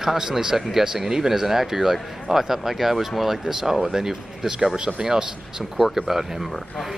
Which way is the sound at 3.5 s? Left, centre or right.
Centre.